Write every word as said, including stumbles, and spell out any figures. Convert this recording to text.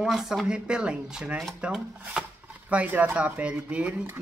Com ação repelente, né? Então, vai hidratar a pele dele.